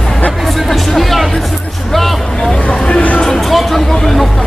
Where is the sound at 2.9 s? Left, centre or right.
Left.